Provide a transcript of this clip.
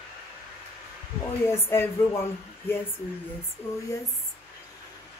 Oh yes, everyone. Yes, oh yes, oh yes.